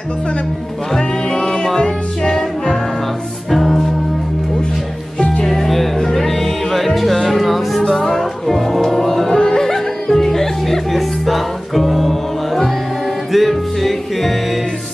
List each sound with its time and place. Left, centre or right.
0.9 s music: centre
3.4 s music: centre
5.4 s music: centre
9.3 s music: left
9.6 s music: centre
10.9 s music: centre
13.3 s music: centre